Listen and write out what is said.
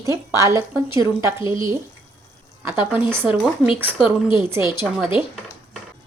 इथे पालक पण चिरून टाकलेली आहे. आता आपण हे सर्व मिक्स करून घ्यायचं याच्यामध्ये.